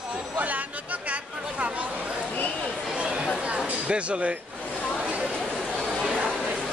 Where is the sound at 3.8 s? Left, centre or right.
Right.